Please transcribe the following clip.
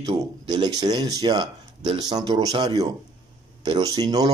De la excelencia del Santo Rosario, pero si no lo